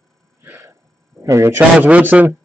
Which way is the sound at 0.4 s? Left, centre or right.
Right.